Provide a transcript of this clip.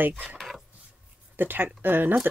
Like the not the